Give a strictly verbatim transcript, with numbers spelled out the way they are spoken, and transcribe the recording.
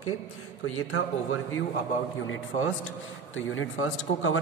Okay, तो ये था overview about unit first. तो यूनिट फर्स्ट को कवर।